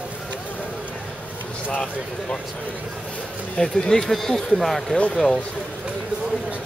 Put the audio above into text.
Geslagen en verpakt. Heeft het niks met Poeg te maken, heel wel.